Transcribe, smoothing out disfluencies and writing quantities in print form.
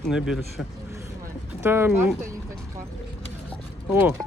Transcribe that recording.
Не більше. Та, Варто їхати в парк. О,